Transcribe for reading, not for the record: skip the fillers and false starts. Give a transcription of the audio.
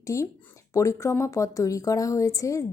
একটি পরিক্রমা পথ তৈরি করা হয়েছে।